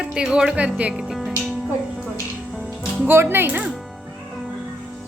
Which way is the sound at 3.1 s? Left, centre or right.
Right.